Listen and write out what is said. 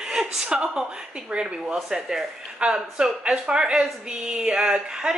So I think we're gonna be well set there. So as far as the cutting